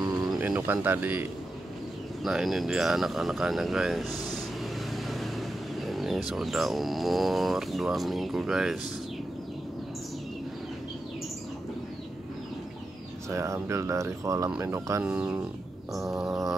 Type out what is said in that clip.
Indukan tadi. Nah, ini dia anak-anakannya guys. Ini sudah umur 2 minggu guys. Saya ambil dari kolam indukan.